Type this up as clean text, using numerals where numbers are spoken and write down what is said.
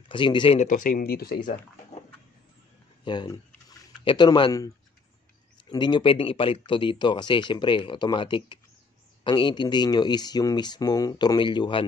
Kasi yung design nito, same dito sa isa. Yan. Ito naman, hindi nyo pwedeng ipalit to dito kasi syempre, automatic. Ang iintindihin nyo is yung mismong tornilyuhan.